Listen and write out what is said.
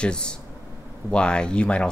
Which is why you might also